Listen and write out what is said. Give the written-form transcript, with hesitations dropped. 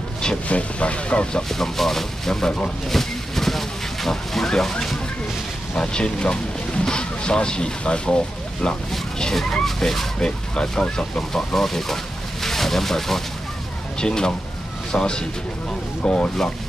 7、8来90、200了，200块。来，金条，来千两、三四来五六七八八来90、200，攞几个？来200块，千两、三四五六。